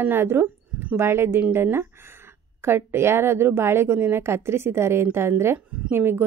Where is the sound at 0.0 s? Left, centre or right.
Right.